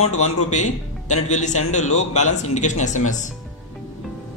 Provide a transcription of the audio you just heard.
Amount 1 rupee, then it will send a low balance indication SMS.